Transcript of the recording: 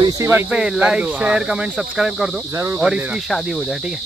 इसी बात पे like share comment subscribe कर दो जरूर, और इसकी शादी हो जाए, ठीक है।